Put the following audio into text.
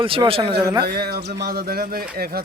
কলসি বসানো যাবে না? ভাই, আপনি মাজা দেখেন এক হাত।